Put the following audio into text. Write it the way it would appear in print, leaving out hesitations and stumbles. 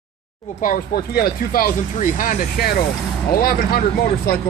Power Sports, we got a 2003 Honda Shadow 1100 motorcycle.